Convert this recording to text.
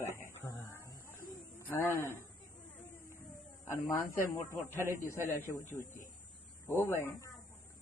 आहे. हा, आणि माणसं मोठमोठाले दिसायला असे उची उची. हो बाई.